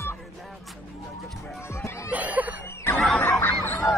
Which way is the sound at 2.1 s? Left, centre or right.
Right.